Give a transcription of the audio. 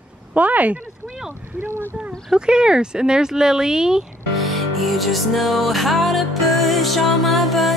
Why? They're gonna squeal. We don't want that. Who cares? And there's Lily. You just know how to push all my buttons.